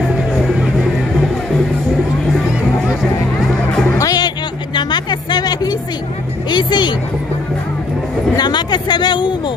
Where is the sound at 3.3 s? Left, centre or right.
Centre.